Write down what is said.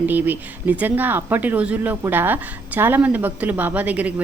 ఇవి. నిజంగా అప్పటి రోజుల్లో కూడా చాలామంది భక్తులు బాబా దగ్గరికి.